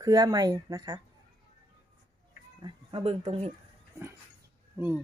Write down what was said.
เครือใหม่นะคะ มาเบิ่งตรงนี้ นี่